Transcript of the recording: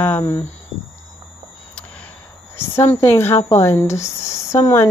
Something happened. Someone